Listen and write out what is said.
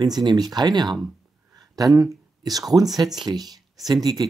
Wenn Sie nämlich keine haben, dann ist grundsätzlich, sind die